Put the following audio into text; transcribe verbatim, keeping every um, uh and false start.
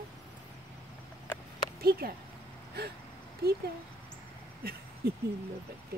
Pika. Pika. You love it.